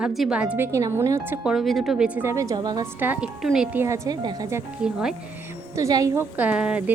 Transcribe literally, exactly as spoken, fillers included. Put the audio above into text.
ভাবছি বাঁচবে কিনা, মনে হচ্ছে করবি দুটো বেঁচে যাবে। জবা গাছটা একটু নেতিয়ে আছে, দেখা যাক কী হয়। তো যাই হোক।